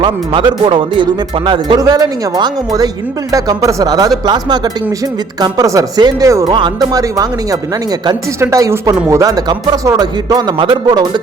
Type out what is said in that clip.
Mother போர்டை வந்து எதுவுமே பண்ணாது. ஒருவேளை நீங்க வாங்கும் போதே இன்பில்டா கம்ப்ரஸர், அதாவது plasma cutting machine with compressor சேர்ந்தே வரும். அந்த மாதிரி வாங்குனீங்க அப்படின்னா நீங்க கன்சிஸ்டன்டா யூஸ் பண்ணும்போது அந்த கம்ப்ரஸரோட ஹீட்டும் அந்த மதர் போர்டை வந்து